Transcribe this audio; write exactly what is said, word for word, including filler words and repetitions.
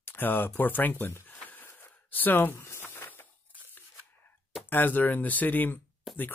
uh, Port Franklin. So, as they're in the city, they